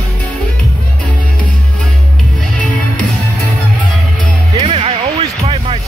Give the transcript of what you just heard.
Damn it, I always bite my